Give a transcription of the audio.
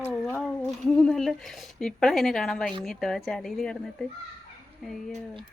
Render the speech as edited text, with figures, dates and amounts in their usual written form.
വാ, നല്ല ഇപ്പഴതിനെ കാണാൻ ഭംഗിട്ടോ, ആ ചളിയിൽ കിടന്നിട്ട്. അയ്യോ.